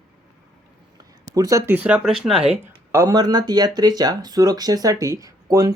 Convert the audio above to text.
पुढचा तिसरा प्रश्न आहे, अमरनाथ यात्रेच्या सुरक्षेसाठी कोणत्या